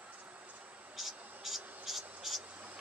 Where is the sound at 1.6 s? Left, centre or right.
Right.